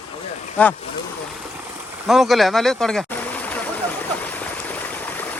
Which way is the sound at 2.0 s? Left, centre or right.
Centre.